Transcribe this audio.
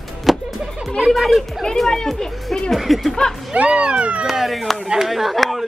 मेरी बारी होती है, मेरी बारी। Very good guys.